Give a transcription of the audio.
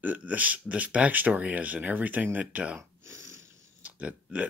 this backstory is and everything that